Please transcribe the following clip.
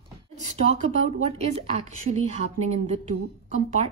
Let's talk about what is actually happening in the two compartments.